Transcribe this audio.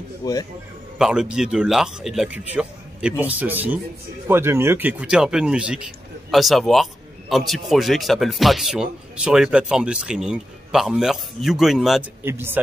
Ouais. Par le biais de l'art et de la culture. Et pour ceci, quoi de mieux qu'écouter un peu de musique, à savoir un petit projet qui s'appelle Fraction sur les plateformes de streaming par Murph, You Going Mad et B-Side.